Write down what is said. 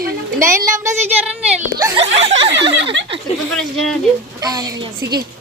Na-in love na si Jaranel. Sige pa si Janelle. Akala niya. Sige.